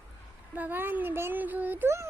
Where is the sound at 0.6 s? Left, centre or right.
Right.